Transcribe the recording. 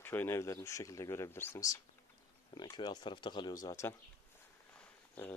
Köyün evlerini şu şekilde görebilirsiniz. Hemen köy alt tarafta kalıyor zaten.